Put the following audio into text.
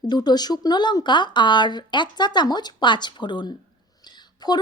দুটো শুকনো লঙ্কা আর 1 চা চামচ পাঁচ ফোড়ন।